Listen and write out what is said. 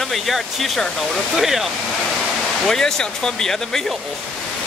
那么一件 T 恤呢？我说对呀，我也想穿别的，没有。